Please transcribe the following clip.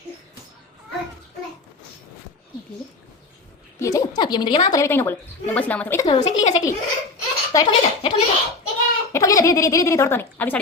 પીએ જઈએ ચા પીએ મીંદડી એમાં તો કઈ ન બોલે. બસ લાવમાં એ તો શેકલી હે, શેકલી. તો હેઠો જા, હેઠો જા, હેઠો જા, ધીરે ધીરે ધીરે ધીરે, દોડતો નહીં. આવી.